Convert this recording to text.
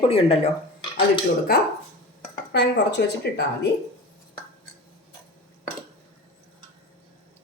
പൊടിയുണ്ടല്ലോ, അതിട്ട് കൊടുക്കാം. ഫ്ലെയിം കുറച്ച് വെച്ചിട്ട് ഇട്ടാൽ മതി.